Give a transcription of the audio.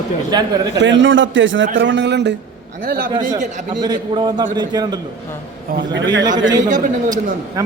എല്ലാവരും വെറുതെ. പെണ്ണുണ്ട് അത്യാവശ്യം. എത്ര പെണ്ണുങ്ങളുണ്ട്? അങ്ങനല്ല, അഭിനയിക്കാൻ. കൂടെ വന്ന് അഭിനയിക്കാനുണ്ടല്ലോ, റീലൊക്കെ അഭിനയിക്കാൻ പെണ്ണുങ്ങളുണ്ടെന്നാണ്. ഞാൻ.